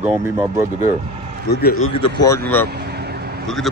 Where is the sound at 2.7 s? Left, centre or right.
Right.